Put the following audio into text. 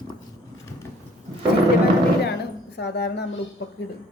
ചില്ലുഭരണിയിലാണ് സാധാരണ നമ്മൾ ഉപ്പൊക്കെ.